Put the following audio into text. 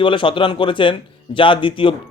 বলে 17 রান করেছেন, যা দ্বিতীয়।